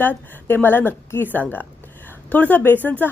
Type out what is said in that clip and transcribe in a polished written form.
ते मला नक्की सांगा. थोडंसं बेसनचा.